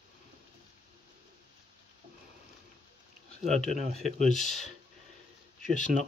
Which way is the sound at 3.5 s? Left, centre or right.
Left.